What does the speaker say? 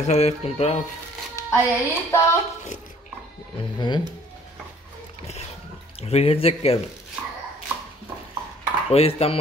Eso habías comprado. Ayayito. Fíjense que hoy estamos.